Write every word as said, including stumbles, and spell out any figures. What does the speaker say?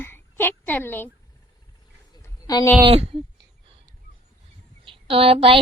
Tractor લઈને. અને અમારા ભાઈ.